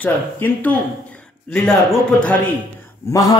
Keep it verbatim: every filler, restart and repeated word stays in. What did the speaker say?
কিন্তু লীলা রূপধারী মহা।